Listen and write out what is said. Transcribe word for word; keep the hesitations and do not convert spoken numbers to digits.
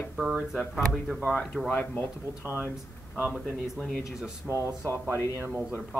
Birds that probably derived multiple times um, within these lineages of small, soft-bodied animals that are probably